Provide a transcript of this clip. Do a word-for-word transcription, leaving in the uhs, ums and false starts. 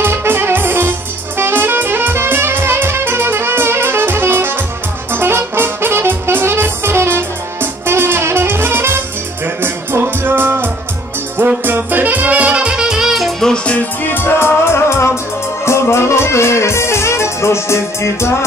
Те не ходя по кафета, но ще скитам по барове, но ще скитам.